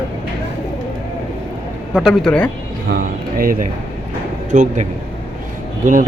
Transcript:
নটার ভিতরে। হ্যাঁ, এই যে দেখেন চোখ দেখেন, দুটোটা।